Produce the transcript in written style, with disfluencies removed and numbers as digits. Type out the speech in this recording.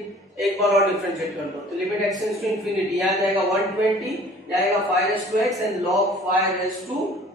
एक बार और डिफरेंशिएट कर दो, तो limit x tends to infinity, यहाँ जाएगा 120, यहाँ आएगा 5 raised to x and log 5 raised to।